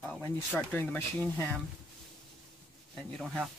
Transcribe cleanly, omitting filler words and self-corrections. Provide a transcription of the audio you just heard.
When you start doing the machine hem, and you don't have